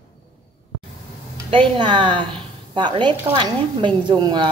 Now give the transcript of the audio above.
Đây là gạo nếp các bạn nhé. Mình dùng.